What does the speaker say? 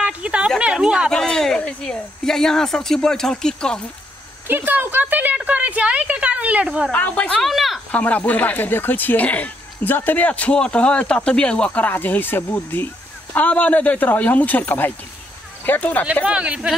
काकी त अपने रुआ या यहाँ सब छी बैठल की कहू की कहू, कते लेट करै छी, अहीं के कारण लेट भऽ रहल। आउ बैसू। आउ ना। हमरा बुढ़बा के देखै छियै जतबे छोट है ततबे ओकरा जे है से बुद्धि आबा नहि दैत रहै। हमहूँ छोड़ि कऽ भागि गेलियै। फेटू ना। ले भऽ गेल।